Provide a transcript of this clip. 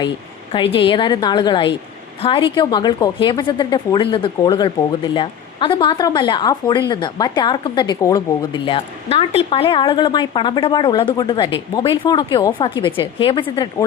കഴിഞ്ഞ ഏതാനും നാളുകളായി ഭാര്യയ്ക്കോ മകൾക്കോ ഹേമചന്ദ്രന്റെ ഫോണിൽ നിന്ന് കോളുകൾ പോകുന്നില്ല. അത് മാത്രമല്ല, ആ ഫോണിൽ നിന്ന് മറ്റാർക്കും തന്നെ കോള് പോകുന്നില്ല. നാട്ടിൽ പല ആളുകളുമായി പണമിടപാടുള്ളത് കൊണ്ട് തന്നെ മൊബൈൽ ഫോണൊക്കെ ഓഫാക്കി വെച്ച് ഹേമചന്ദ്രൻ.